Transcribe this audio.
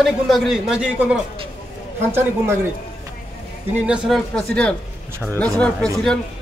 Gundagiri naidi kono thansani gundagiri. Tini national president.